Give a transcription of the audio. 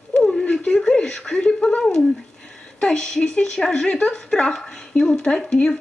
Умный ты, Гришка, или полоумный? Тащи сейчас же этот страх и утопи в